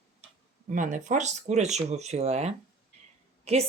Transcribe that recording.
У мене фарш з курячого філе.